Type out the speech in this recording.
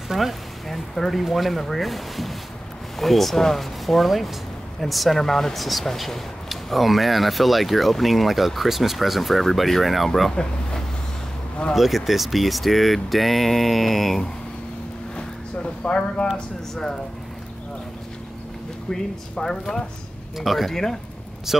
Front and 31 in the rear. Cool, it's cool. Four-linked and center-mounted suspension. Oh man, I feel like you're opening like a Christmas present for everybody right now, bro. Look at this beast, dude. Dang. So the fiberglass is the Queen's fiberglass in Gardena. So